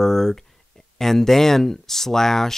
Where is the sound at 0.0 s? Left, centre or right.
Centre.